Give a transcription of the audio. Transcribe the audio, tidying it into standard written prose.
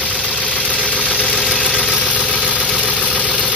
(no speech)